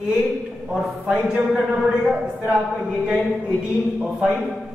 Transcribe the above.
8 और 5 जंप करना पड़ेगा। इस तरह आपका ये 10, 18 और 5।